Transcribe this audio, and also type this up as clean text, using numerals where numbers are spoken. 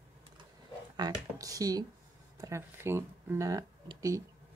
Aqui, pra finalizar.